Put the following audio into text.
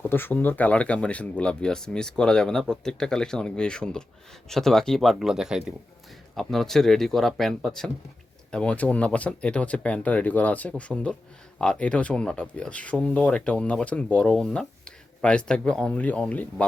কত সুন্দর colour কম্বিনেশনগুলো viewers, miss করা যাবে না। প্রত্যেকটা কালেকশন অনেক বেশি সুন্দর। সাথে বাকি পার্টগুলো দেখাই দিব। আপনার হচ্ছে রেডি করা প্যান্ট পাচ্ছেন এবং হচ্ছে ওড়না পাচ্ছেন। এটা হচ্ছে প্যান্টটা রেডি করা আছে, খুব সুন্দর। আর এটা হচ্ছে ওড়নাটা ভিউয়ার্স, সুন্দর একটা ওড়না পাচ্ছেন, বড় ওড়না। প্রাইস থাকবে অনলি অনলি।